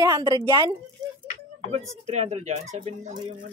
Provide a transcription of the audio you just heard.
300 yan? Di ba 300 yan? 7 ano yung ano?